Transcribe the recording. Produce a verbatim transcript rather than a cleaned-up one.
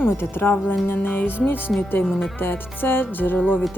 Підтримуйте травлення нею, зміцнюйте імунітет. Це джерело вітамінів.